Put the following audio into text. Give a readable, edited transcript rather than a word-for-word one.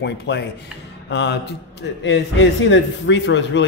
Point play. It seemed that free throws really.